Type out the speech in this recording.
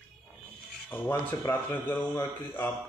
भगवान से प्रार्थना करूंगा कि आप।